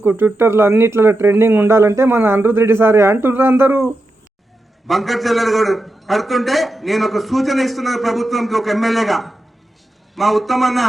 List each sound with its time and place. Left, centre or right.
0.0 s speech: right
4.9 s a man's voice: centre